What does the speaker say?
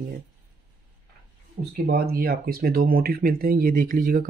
है। उसके बाद ये आपको इसमें दो मोटिफ मिलते हैं, ये देख लीजिएगा।